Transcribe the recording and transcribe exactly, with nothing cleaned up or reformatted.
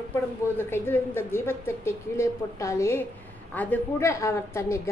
புறப்படும் போது கையிலிருந்த தீபத்தட்டை கீழே போட்டாலே அது கூட அவர் தன்னை.